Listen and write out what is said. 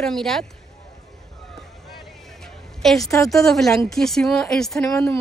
Pero mirad, está todo blanquísimo, está nevando un